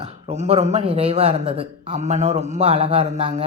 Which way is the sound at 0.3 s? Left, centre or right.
Right.